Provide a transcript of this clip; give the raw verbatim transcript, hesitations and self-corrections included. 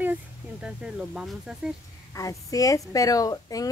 Entonces los vamos a hacer. Así es, pero en